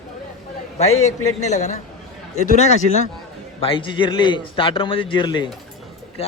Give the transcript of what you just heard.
भाई, एक प्लेट नाही लगा ना? ए, तू नाही खाशील ना? भाईची जिरली, स्टार्टर मध्ये जिरली.